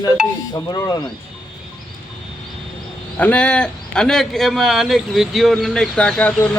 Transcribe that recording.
નથી, ગભરાણો નહીં. અને અનેક એમાં અનેક વિધિઓ, અનેક તાકાતો.